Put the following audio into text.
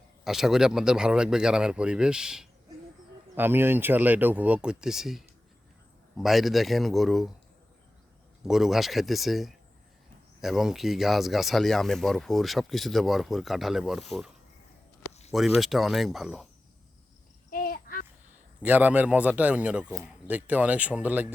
আশা করি আপনাদের ভালো লাগবে গ্রামের পরিবেশ। আমিও ইনশাআল্লাহ এটা উপভোগ করতেছি। বাইরে দেখেন গরু গরু ঘাস খাইতেছে এবং কি গাছ গাছালি, আমে ভরপুর, সব কিছুতে ভরপুর, কাঁঠালে ভরপুর। পরিবেশটা অনেক ভালো। গ্রামের মজাটাই অন্যরকম, দেখতে অনেক সুন্দর লাগছে।